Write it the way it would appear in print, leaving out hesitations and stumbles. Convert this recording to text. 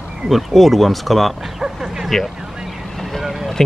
When all the worms come out. Yeah. I think.